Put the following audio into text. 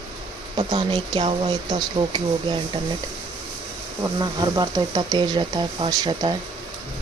पता नहीं क्या हुआ, इतना स्लो क्यों हो गया इंटरनेट, वरना हर बार तो इतना तेज़ रहता है, फास्ट रहता है।